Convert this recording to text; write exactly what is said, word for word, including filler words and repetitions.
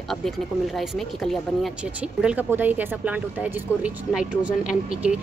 अब देखने को मिल रहा है इसमें कि कलियां बनी है अच्छी अच्छी। गुड़हल का पौधा एक ऐसा प्लांट होता है जिसको rich nitrogen N P के।